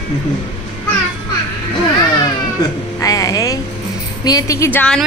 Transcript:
आए आए नियति की जान।